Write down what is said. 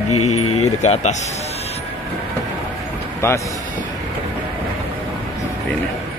Lagi dekat atas. Atas. Seperti ini.